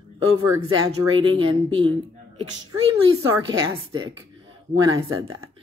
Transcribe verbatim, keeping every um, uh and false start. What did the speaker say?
over-exaggerating and being extremely sarcastic when I said that.